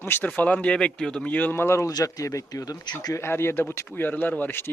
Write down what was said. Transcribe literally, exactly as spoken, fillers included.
Yapmıştır falan diye bekliyordum. Yığılmalar olacak diye bekliyordum. Çünkü her yerde bu tip uyarılar var işte.